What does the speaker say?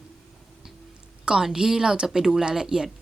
ก่อนที่เราจะไปดูรายละเอียด